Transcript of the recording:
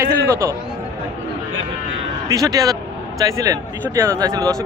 চাইছিলেন কত? 63,000 চাইছিলেন, 63,000 চাইছিলেন দর্শক।